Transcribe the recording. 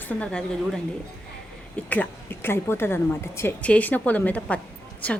చూస్తున్నారు కదా, ఇదిగో చూడండి, ఇట్లా ఇట్లా అయిపోతుంది అనమాట. చేసిన పొలం మీద పచ్చ.